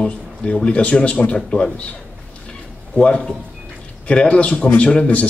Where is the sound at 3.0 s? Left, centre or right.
Left.